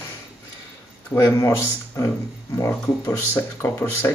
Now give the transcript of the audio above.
Que é more copper.